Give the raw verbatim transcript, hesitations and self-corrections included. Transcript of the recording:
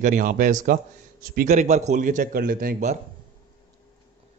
यहाँ पे है इसका स्पीकर, एक बार खोल के चेक कर लेते हैं एक बार।